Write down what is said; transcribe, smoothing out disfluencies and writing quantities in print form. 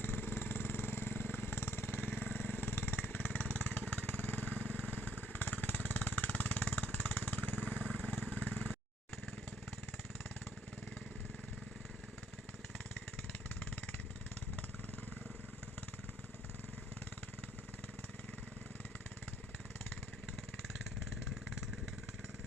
(no speech)